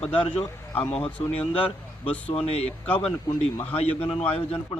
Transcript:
પધારજો. આ મહોત્સવની અંદર 251 કુંડી મહાયજ્ઞનું આયોજન પણ.